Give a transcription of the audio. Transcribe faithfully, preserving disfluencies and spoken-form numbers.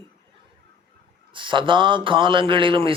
சதா காலங்களிலும்.